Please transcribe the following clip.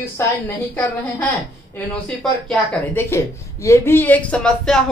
Sign नहीं कर रहे हैं एनओसी पर, क्या करें? देखिए ये भी एक समस्या।